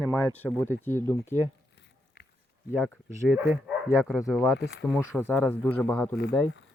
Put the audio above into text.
Мають ще бути ті думки, як жити, як розвиватись, тому що зараз дуже багато людей.